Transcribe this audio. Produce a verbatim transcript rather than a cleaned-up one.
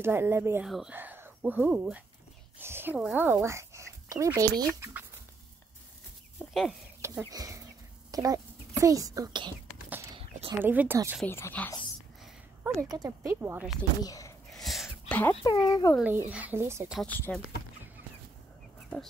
Like, let me out. Woohoo. Hello. Come here, baby. Okay. Can I, can I, Faith? Okay. I can't even touch Faith, I guess. Oh, they've got their big water thingy. Pepper! Holy, at least I touched him.